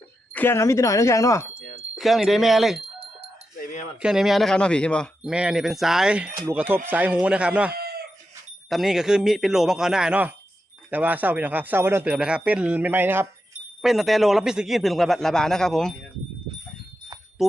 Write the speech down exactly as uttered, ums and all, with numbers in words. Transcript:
เครื่องก็มีแต่หน่อยนะเครื่องเนาะเครื่องนี่ได้แม่เลย ได้แม่มัน เครื่องในแม่นะครับเนาะพี่เห็นบ่แม่นี่เป็นสายลูกกระทบสายหูนะครับเนาะ ตำนี้ก็คือมีเป็นโลมาก่อนได้เนาะ แต่ว่าเศร้าพี่น้องครับเศร้าไม่โดนเติมเลยครับเป็นใหม่ๆนะครับ เป็นตั้งแต่โลแล้วพิสกินถึงระบาดนะครับผม